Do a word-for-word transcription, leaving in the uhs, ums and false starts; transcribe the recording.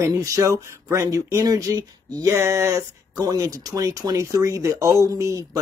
Brand new show, brand new energy. Yes, going into twenty twenty-three, the old me, but